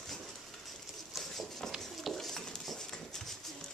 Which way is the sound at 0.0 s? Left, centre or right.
Centre.